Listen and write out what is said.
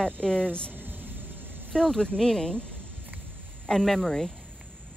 That is filled with meaning and memory.